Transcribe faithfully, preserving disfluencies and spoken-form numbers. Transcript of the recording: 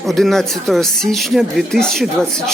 одинадцятого січня дві тисячі двадцять.